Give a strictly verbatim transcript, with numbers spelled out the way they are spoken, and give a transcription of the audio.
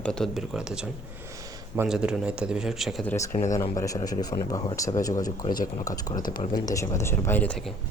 বা তদবির করাতে চান, বান জাদুটনা ইত্যাদি বিষয়, সেক্ষেত্রে স্ক্রিনে দেওয়া নাম্বারে সরাসরি ফোনে বা হোয়াটসঅ্যাপে যোগাযোগ করে যে কোনো কাজ করাতে পারবেন দেশে বা দেশের বাইরে থেকে।